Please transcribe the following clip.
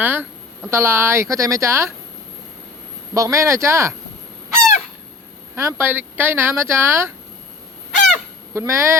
อันตรายเข้าใจไหมจ๊ะ บอกแม่หน่อยจ้า ห้ามไปใกล้น้ำนะจ๊ะ คุณแม่